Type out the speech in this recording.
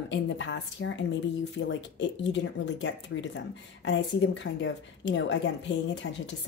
in the past here, and maybe you feel like you didn't really get through to them. And I see them kind of, again, paying attention to